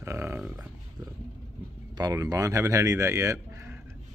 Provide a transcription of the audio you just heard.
Bottled in bond. Haven't had any of that yet.